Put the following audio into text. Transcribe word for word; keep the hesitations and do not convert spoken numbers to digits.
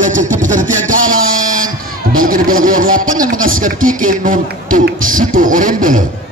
Tipis dari tiang gawang. Kembali ke bola keluar lapangan menghasilkan kicking untuk Suto Orembel.